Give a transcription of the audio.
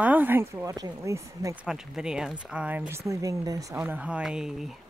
Hello, thanks for watching Elise. Thanks for watching videos. I'm just leaving this Onehunga